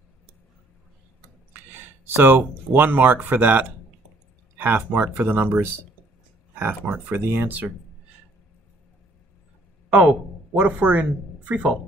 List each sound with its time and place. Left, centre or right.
1.5 s speech: right
9.9 s speech: right